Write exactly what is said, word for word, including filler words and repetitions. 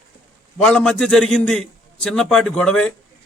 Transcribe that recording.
వాళ్ళ మధ్య జరిగింది చిన్నపాటి గొడవే.